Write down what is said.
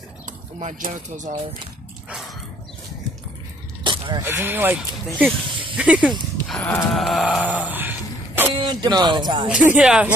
My genitals are. Alright, I think like. And demonetized. Yeah.